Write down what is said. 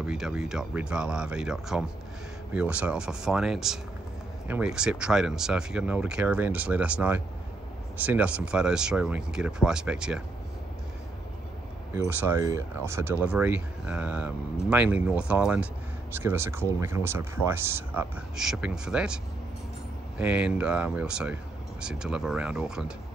www.redvalerv.com. We also offer finance and we accept trade-in. So if you've got an older caravan, just let us know. Send us some photos through and we can get a price back to you. We also offer delivery, mainly North Island. Just give us a call and we can also price up shipping for that. And we also obviously deliver around Auckland.